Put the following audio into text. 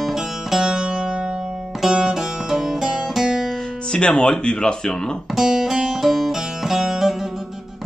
Si bemol vibrasyonlu.